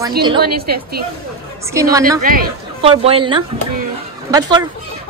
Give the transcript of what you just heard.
Skin 1 kilo. One is tasty. Skin one, no? Right? For boil, no? But for